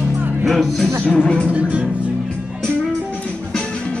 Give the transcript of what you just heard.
Her sister will.